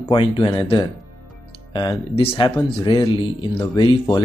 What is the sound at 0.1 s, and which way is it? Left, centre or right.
Speech, centre.